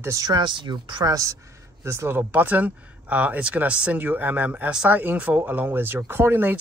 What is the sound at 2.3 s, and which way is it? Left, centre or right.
Speech, right.